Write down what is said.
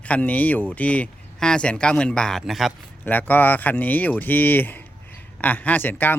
คันนี้อยู่ที่ 590,000 บาทนะครับ แล้วก็คันนี้อยู่ที่ อ่ะ